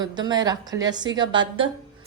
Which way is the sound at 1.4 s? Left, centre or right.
Right.